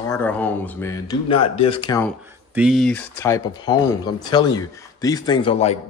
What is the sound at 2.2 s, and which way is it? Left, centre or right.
Speech, centre.